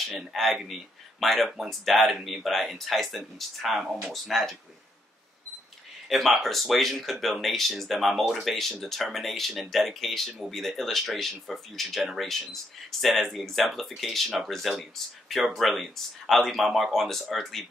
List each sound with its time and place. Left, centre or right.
0.2 s speech: centre
6.0 s speech: centre